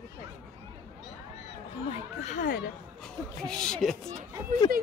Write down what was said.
Oh my god. Shit. Everything.